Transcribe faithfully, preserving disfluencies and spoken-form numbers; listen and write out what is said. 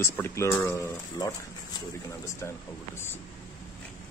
This particular uh, lot, so you can understand how it is.